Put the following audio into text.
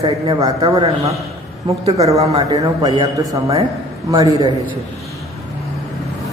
વાતાવરણમાં મુક્ત કરવા માટેનો પર્યાપ્ત સમય મળી રહે છે.